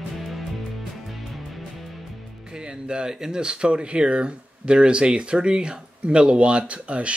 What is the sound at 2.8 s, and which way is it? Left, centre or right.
Speech, right.